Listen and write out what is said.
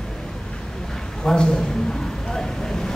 Quase.